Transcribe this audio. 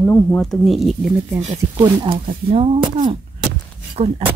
ลงหัวตรงนี้อีก เดี๋ยวแม่แตงก็สิก้นเอาค่ะพี่น้อง ก้นเอา